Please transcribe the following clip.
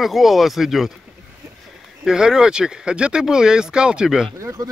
Голос идет. Игоречек, а где ты был? Я искал тебя.